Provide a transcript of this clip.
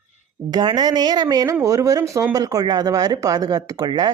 கன நேரமேனும் ஒருவரும் சோம்பல் கொள்ளாதவாறு பாதுகாத்து கொள்ள.